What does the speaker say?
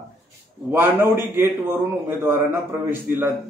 वानवडी गेटवरून उमेदवारांना प्रवेश दिला.